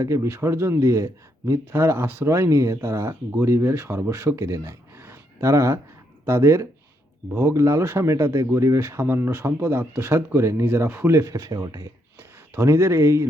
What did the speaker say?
বিসর্জন দিয়ে মিথ্যার আশ্রয় নিয়ে তারা গরিবের সর্বস্ব কেড়ে নেয়। তারা তাদের ভোগ লালসা মেটাতে গরিবের সামান্য সম্পদ আত্মসাৎ করে নিজেরা ফুলে ফেঁপে ওঠে। ধনীদের এই।